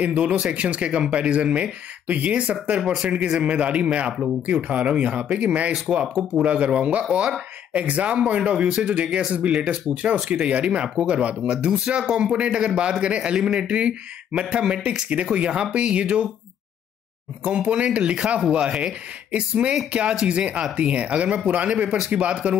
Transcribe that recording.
इन दोनों सेक्शंस के कंपैरिजन में। तो ये 70% की जिम्मेदारी मैं आप लोगों की उठा रहा हूं यहाँ पे कि मैं इसको आपको पूरा करवाऊंगा और exam point of view से जो JKSSB latest पूछ रहा है उसकी तैयारी मैं आपको करवा दूंगा। दूसरा कंपोनेंट अगर बात करें एलिमिनेटरी मैथमेटिक्स की, देखो यहाँ पे ये जो कंपोनेंट लिखा हुआ है इसमें क्या चीजें आती हैं। अगर मैं पुराने पेपर्स की बात करूं।